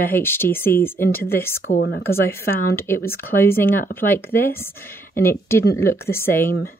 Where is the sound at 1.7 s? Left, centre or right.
Left.